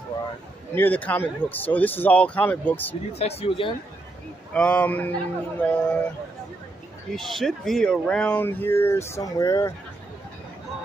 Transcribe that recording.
Near the comic books. So this is all comic books. Did he text you again? He should be around here somewhere.